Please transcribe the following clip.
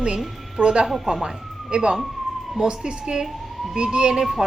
প্রদাহ কমায় এবং মস্তিষ্কে বিডিএনএফ।